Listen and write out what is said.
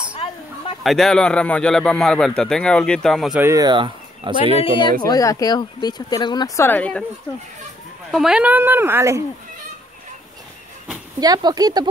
Ahí déjalo, don Ramón, yo les vamos a dar vuelta. Tenga, Olguita, vamos ahí a seguir con lo de siempre. Oiga, que los bichos tienen una sola ahorita. Como ya no son normales. Ya poquito.